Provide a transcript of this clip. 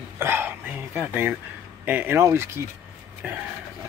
Oh man, god damn it. And always keep, I